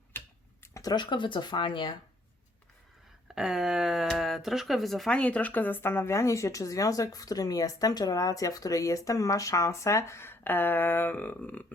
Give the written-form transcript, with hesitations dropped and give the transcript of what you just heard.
Troszkę wycofanie. Troszkę wycofanie i troszkę zastanawianie się, czy związek, w którym jestem, czy relacja, w której jestem, ma szansę.